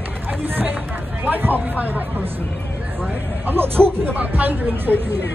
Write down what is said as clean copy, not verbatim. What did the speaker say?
And you say, why can't we hire that person? Right? I'm not talking about pandering to a community.